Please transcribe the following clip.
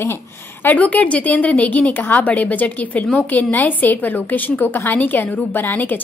हैं। एडवोकेट जितेंद्र नेगी ने कहा, बड़े बजट की फिल्मों के नए सेट व लोकेशन को कहानी के अनुरूप बनाने के।